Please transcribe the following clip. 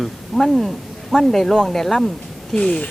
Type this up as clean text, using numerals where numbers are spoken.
มันได้ร้องได้รำที่